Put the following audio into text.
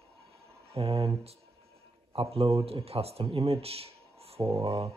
and upload a custom image for